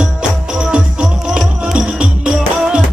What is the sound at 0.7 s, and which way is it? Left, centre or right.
Music, centre.